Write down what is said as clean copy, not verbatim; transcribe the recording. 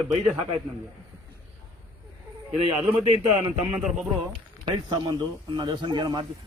ಬೈದೆ ಸಾಕಾಯ್ತು ನನಗೆ. ಇದು ಅದ್ರ ಮಧ್ಯೆ ಇಂಥ ನನ್ನ ತಮ್ಮನಂತರ ಒಬ್ಬೊಬ್ಬರು ಟೈಲ್ಸ್ ಸಂಬಂಧ ನನ್ನ ದೇವಸ್ಥಾನಕ್ಕೆ ಏನೋ ಮಾಡ್ತೀವಿ.